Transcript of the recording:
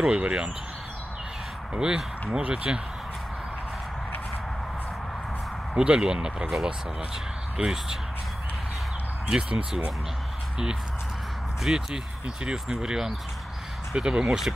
Второй вариант. Вы можете удаленно проголосовать, то есть дистанционно. И третий интересный вариант. Это вы можете